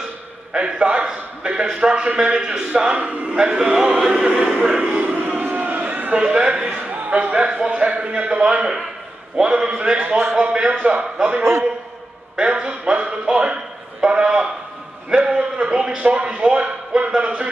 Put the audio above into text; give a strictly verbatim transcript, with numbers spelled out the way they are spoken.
And thugs, the construction manager's son, as the O H M S reps. Because that is, because that's what's happening at the moment. One of them's an ex-nightclub bouncer. Nothing wrong with bouncers most of the time, but uh, never worked on a building site in his life, went and done a two